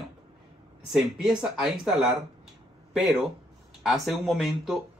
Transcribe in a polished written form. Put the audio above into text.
Se empieza a instalar, pero hace un momento.